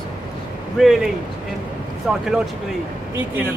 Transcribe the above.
Really, psychologically in a